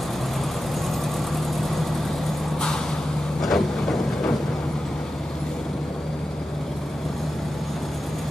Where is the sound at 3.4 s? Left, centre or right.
Centre.